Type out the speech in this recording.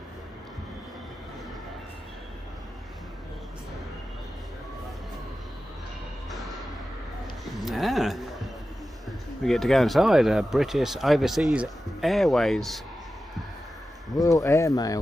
Yeah, we get to go inside British Overseas Airways Royal Air Mail.